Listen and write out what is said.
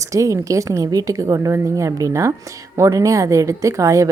In case நீங்கள் வீட்டுக்கு கொண்டு வந்தீங்க அப்படின்னா உடனே அதை எடுத்து காய.